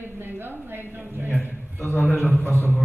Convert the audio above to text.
Jednego na jedną Nie, to zależy od kwasowości.